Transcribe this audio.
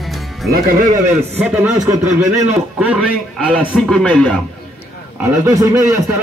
La carrera del Satanás contra el Veneno corren a las 5:30. A las 12:30 estará.